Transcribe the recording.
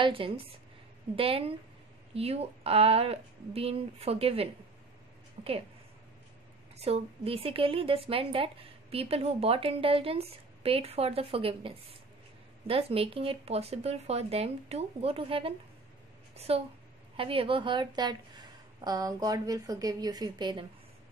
Indulgence, then you are being forgiven. Okay, so basically this meant that people who bought indulgence paid for the forgiveness, thus making it possible for them to go to heaven. So have you ever heard that God will forgive you if you pay them?